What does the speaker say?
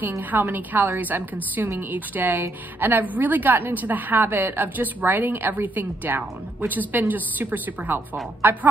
How many calories I'm consuming each day, and I've really gotten into the habit of just writing everything down, which has been just super, super helpful. I